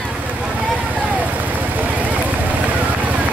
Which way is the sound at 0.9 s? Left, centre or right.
Right.